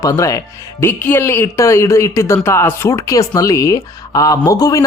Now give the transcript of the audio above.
ಅಂದ್ರೆ ಡಿಕ್ಕಿಯಲ್ಲಿ ಇಟ್ಟಿದ್ದಂಥ ಆ ಸೂಟ್ ಕೇಸ್ನಲ್ಲಿ ಆ ಮಗುವಿನ.